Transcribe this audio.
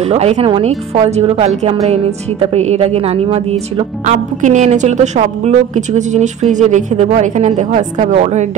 আর এখানে অনেক ফল যেগুলো কালকে আমরা এনেছি, তারপরে এর আগে নানিমা দিয়েছিল, আব্বু কিনে এনেছিল, তো সবগুলো কিছু কিছু জিনিস ফ্রিজে রেখে দেবো। আর এখানে দেখো আজকে হবে অলরেডি।